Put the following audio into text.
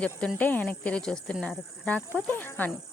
చెప్తుంటే వెనక్కి తిరిగి చూస్తున్నారు, రాకపోతే అని.